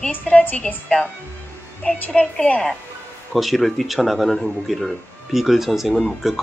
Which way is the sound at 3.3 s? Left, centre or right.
Centre.